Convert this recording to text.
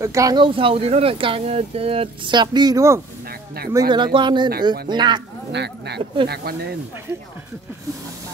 Càng âu sầu thì nó lại càng xẹp đi đúng không? Mình phải lạc quan lên. Lạc quan lên.